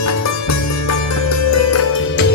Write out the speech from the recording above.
(no speech)